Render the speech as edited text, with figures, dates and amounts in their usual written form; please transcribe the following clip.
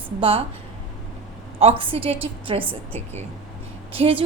বা অক্সিডেটিভ স্ট্রেসের থেকে। খেজুর।